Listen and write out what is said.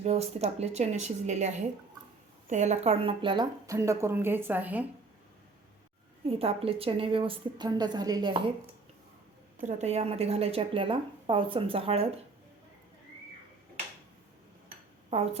व्यवस्थित आपले चणे शिजलेले आहेत, तर याला काढून आपल्याला थंड करून घ्यायचं आहे. इथं आपले चणे व्यवस्थित थंड झालेले आहेत. तर आता यामध्ये घालायचे आपल्याला पाव चमचा हळद, पाव.